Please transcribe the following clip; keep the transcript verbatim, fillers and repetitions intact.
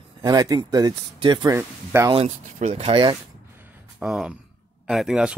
And I think that it's different balanced for the kayak. Um, and I think that's